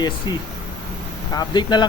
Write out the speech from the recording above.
Update na lang.